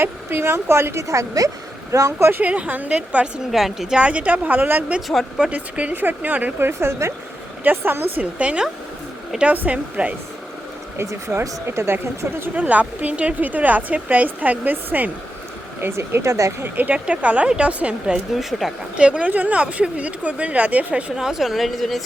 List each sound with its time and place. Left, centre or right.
0.0 s a woman's voice: right
2.4 s speech: right
3.5 s speech: centre
3.9 s a woman's voice: right
6.6 s a woman's voice: right
7.6 s a woman's voice: right
8.2 s speech: right
11.3 s a woman's voice: right
12.5 s a woman's voice: right
15.8 s speech: right
16.7 s speech: right
18.1 s speech: centre
18.9 s speech: right
21.2 s speech: centre